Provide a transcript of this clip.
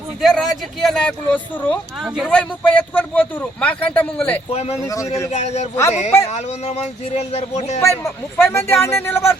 ఇదే రాజకీయ నాయకులు వస్తురు, 20-30 ఎత్తుకొని పోతురు మాకంట ముంగలే. 30 మంది సీరియల్ కాడ సరిపోతే 400 మంది సీరియల్ సరిపోతే. 30 మంది ఆడనే నిలబడుతున్నారు.